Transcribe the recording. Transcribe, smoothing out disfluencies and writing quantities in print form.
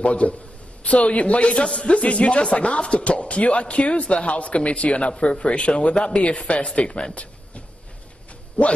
Budget. So this is more of an afterthought. You accuse the House Committee on Appropriation. Would that be a fair statement? Well,